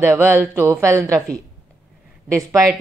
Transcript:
The world to philanthropy. Despite